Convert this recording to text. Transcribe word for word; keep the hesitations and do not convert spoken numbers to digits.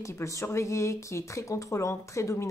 Qui peut le surveiller, qui est très contrôlant, très dominant.